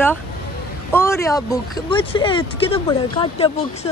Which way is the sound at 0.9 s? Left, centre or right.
Centre.